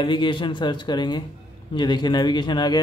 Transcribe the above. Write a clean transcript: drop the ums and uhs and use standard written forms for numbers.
Navigation search करेंगे, ये देखिए नेविगेशन आ गया।